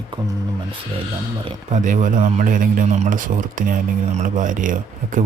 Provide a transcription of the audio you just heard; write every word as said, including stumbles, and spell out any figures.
എനിക്കൊന്നും മനസ്സിലായില്ല എന്ന് പറയും. അപ്പോൾ അതേപോലെ നമ്മൾ ഏതെങ്കിലും നമ്മുടെ സുഹൃത്തിനെ അല്ലെങ്കിൽ നമ്മുടെ ഭാര്യയോ ഒക്കെ.